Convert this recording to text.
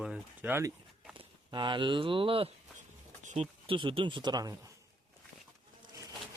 Jolly நல்லா சுத்து சுத்துன்னு சுற்றுறானுங்க.